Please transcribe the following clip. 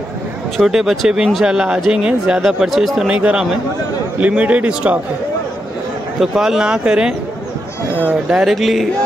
छोटे बच्चे भी इंशाल्लाह आ जाएंगे। ज़्यादा परचेज़ तो नहीं करा मैं, लिमिटेड स्टॉक है, तो कॉल ना करें, डायरेक्टली।